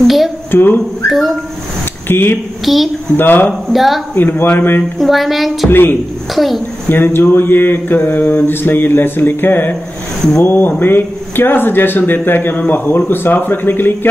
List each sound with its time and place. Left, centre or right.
0.0 s a sound: centre
0.5 s speech: left
1.0 s a sound: centre
2.0 s speech: left
2.6 s speech: centre
3.2 s speech: left
3.7 s speech: centre
4.2 s mantra: left
4.9 s speech: centre
5.7 s mantra: left
6.3 s speech: centre
6.9 s mantra: left